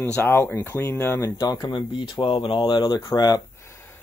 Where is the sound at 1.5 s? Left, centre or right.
Left.